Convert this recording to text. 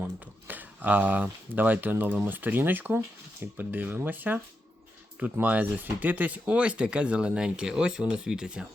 Давайте оновимо сторіночку і подивимося. Тут має засвітитись ось таке зелененьке. Ось воно світиться.